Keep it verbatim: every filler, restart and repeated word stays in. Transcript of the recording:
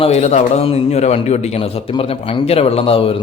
വെയിലത്ത് അവിടെ നിന്ന് ഇഞ്ഞു വരെ വണ്ടി ഓടിക്കണം. സത്യം പറഞ്ഞാൽ ഭയങ്കര വെള്ളം താവുമായിരുന്നു.